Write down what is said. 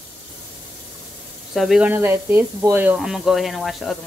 So we're going to let this boil. I'm going to go ahead and wash the other one.